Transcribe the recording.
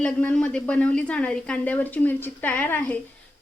लग्नांमध्ये बनवली जाणारी कांद्यावरची मिरची तयार आहे.